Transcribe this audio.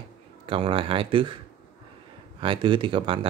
Cộng lại 24. 24 thì các bạn.